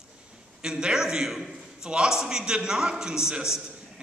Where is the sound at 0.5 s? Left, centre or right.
Centre.